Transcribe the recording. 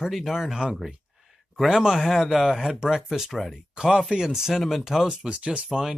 pretty darn hungry. Grandma had had breakfast ready. Coffee and cinnamon toast was just fine.